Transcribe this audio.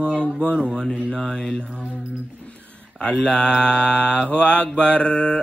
أكبر ولله الحمد. الله أكبر.